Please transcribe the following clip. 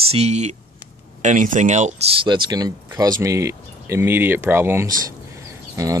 See anything else that's going to cause me immediate problems.